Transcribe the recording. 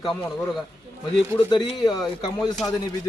कमवणं, बरोबर का? म्हणजे कुठंतरी कमवायचं साधन आहे.